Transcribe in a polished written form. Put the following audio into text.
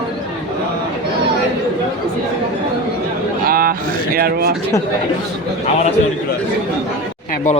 আমার আছে অনেকগুলো। হ্যাঁ, বলো।